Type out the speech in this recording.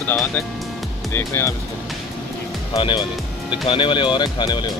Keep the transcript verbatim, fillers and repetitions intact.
दांत है, देख रहे हैं आप इसको। खाने वाले, दिखाने वाले और हैं, खाने वाले और।